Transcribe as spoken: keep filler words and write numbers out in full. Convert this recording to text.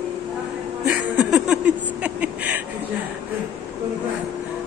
Good job.